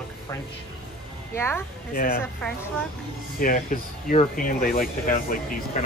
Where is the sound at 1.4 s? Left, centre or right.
Centre.